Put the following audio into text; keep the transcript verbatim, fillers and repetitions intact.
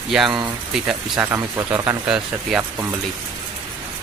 yang tidak bisa kami bocorkan ke setiap pembeli.